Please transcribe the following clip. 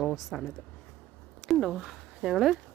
റോസാണിത്. ഉണ്ടോ? ഞങ്ങൾ.